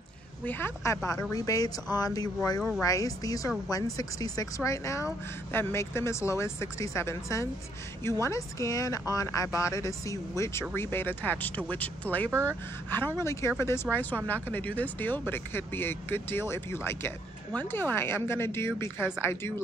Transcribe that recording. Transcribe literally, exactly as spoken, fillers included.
We have Ibotta rebates on the Royal Rice. These are one sixty-six right now that make them as low as sixty-seven cents. You wanna scan on Ibotta to see which rebate attached to which flavor. I don't really care for this rice, so I'm not gonna do this deal, but it could be a good deal if you like it. One deal I am gonna do because I do